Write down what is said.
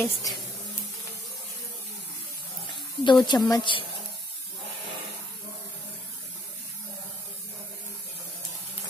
Paste 2 चम्मच।